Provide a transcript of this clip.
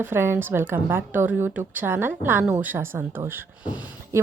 Friends, welcome back to our YouTube channel. ನಾನು ಉಷಾ ಸಂತೋಷ್.